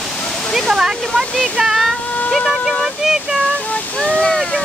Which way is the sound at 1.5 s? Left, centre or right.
Centre.